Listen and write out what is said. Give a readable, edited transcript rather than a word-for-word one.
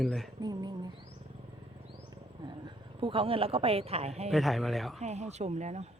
เลย นิ่งๆนะ ภูเขาเงินเราก็ไปถ่ายให้ ไปถ่ายมาแล้ว ให้ชมแล้วเนาะ